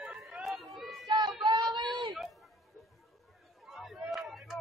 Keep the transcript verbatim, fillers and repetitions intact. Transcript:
Let's go, Valley!